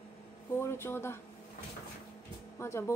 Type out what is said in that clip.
ボール状だ。まーちゃん、ボ